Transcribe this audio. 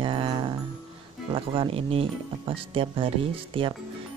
Lakukan ini setiap hari, setiap.